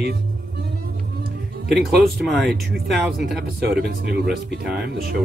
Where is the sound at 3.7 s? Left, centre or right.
Right.